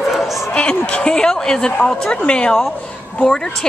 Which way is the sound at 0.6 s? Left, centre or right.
Centre.